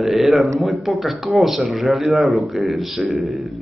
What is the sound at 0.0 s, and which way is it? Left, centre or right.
A man's voice, centre.